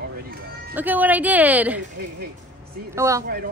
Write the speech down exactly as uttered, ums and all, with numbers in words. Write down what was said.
Look at what I did. Hey, hey, hey. See, oh well.